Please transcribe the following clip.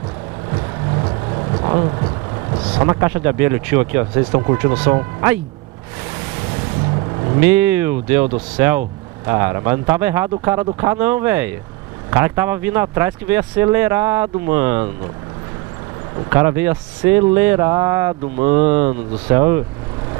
Só na caixa de abelha o tio aqui, ó. Vocês estão curtindo o som. Ai! Meu Deus do céu. Cara, mas não tava errado o cara do K não, velho. O cara que tava vindo atrás que veio acelerado, mano. O cara veio acelerado, mano do céu.